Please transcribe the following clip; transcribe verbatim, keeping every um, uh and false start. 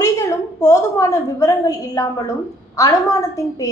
புரிதலும் போதுமான விவரங்கள் இல்லாமலும் அனுமானத்தின்.